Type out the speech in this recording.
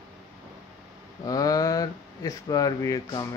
और इस बार भी एक काम।